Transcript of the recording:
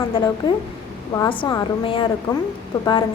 அந்தளவுக்கு வாசம் அருமையாக இருக்கும். இப்போ பாருங்கள்.